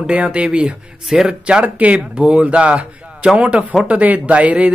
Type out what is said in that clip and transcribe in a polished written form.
منڈیاں تے وی سر چڑھ کے بولدا، 64 فٹ دے دائرے۔